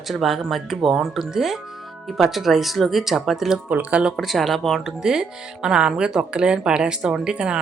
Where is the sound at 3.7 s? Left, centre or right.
Right.